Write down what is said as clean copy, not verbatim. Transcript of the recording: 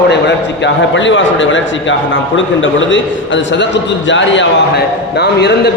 வளர்ச்சிக்காக, பள்ளிவாசலுடைய வளர்ச்சிக்காக நாம் கொடுக்கின்ற பொழுது அது சதகத்துல் ஜாரியாவாக நாம் இறந்த.